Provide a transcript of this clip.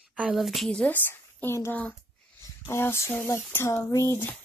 I love Jesus, and I also like to read.